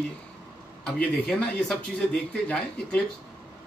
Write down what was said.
अब ये देखें ना, ये सब चीजें देखते जाएं, ये क्लिप्स।